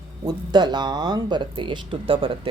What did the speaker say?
ಉದ್ದ ಲಾಂಗ್ ಬರುತ್ತೆ, ಎಷ್ಟು ಉದ್ದ ಬರುತ್ತೆ.